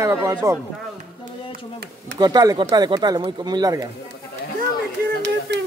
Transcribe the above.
Con el pop. Cortale, cortale, cortale, muy, muy larga. Ya me quieren ver.